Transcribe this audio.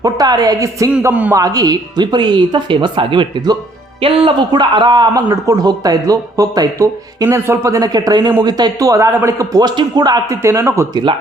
ಒಟ್ಟಾರೆಯಾಗಿ ಸಿಂಗಮ್ ಆಗಿ ವಿಪರೀತ ಫೇಮಸ್ ಆಗಿ ಬಿಟ್ಟಿದ್ಲು. ಎಲ್ಲವೂ ಕೂಡ ಆರಾಮಾಗಿ ನಡ್ಕೊಂಡು ಹೋಗ್ತಾ ಇತ್ತು. ಇನ್ನೇನು ಸ್ವಲ್ಪ ದಿನಕ್ಕೆ ಟ್ರೈನಿಂಗ್ ಮುಗಿತಾ ಇತ್ತು. ಅದಾದ ಬಳಿಕ ಪೋಸ್ಟಿಂಗ್ ಕೂಡ ಆಗ್ತಿತ್ತೇನೋ ಗೊತ್ತಿಲ್ಲ.